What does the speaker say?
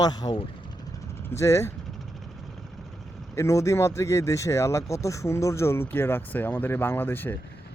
হাওর, যে এই নদীমাতৃক এই দেশে আল্লাহ কত সৌন্দর্য লুকিয়ে রাখছে আমাদের এই বাংলাদেশে।